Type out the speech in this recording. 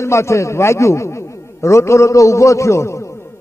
માથે વાગ્યું, રોતો રોતો ઊભો થયો.